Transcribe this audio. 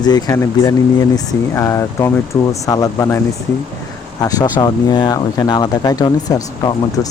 যে এখানে বিরিয়ানি নিয়ে নিছি, আর টমেটো সালাদ বানায় নিছি, আর শসাও নিয়ে ওইখানে আলাদা কাইটাও নিছি, আর টমেটোর।